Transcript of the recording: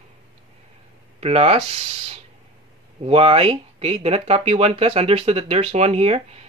Plus y. Okay, do not copy 1, class. Understood that there's 1 here.